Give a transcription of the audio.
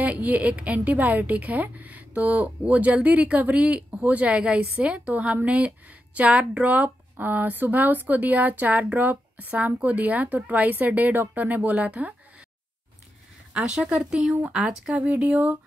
ये एक एंटीबायोटिक है, तो वो जल्दी रिकवरी हो जाएगा इससे। तो हमने 4 ड्रॉप सुबह उसको दिया, 4 ड्रॉप शाम को दिया, तो twice a day doctor ने बोला था। आशा करती हूँ आज का वीडियो।